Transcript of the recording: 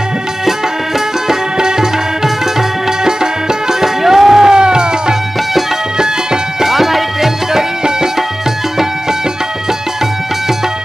यो। हमारी प्रेम कटोरी।